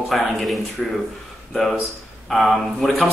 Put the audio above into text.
Plan on getting through those. When it comes